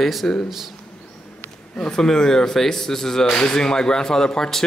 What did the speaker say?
Faces. A familiar face. This is visiting my grandfather part 2.